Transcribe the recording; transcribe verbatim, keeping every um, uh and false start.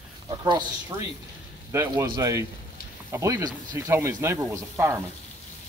Across the street, that was a, I believe his, he told me his neighbor was a fireman.